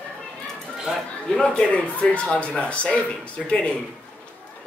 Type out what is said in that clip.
Right? You're not getting 3 times the amount of savings, you're getting